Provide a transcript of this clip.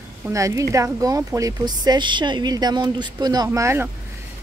On a l'huile d'argan pour les peaux sèches, huile d'amande douce peau normale.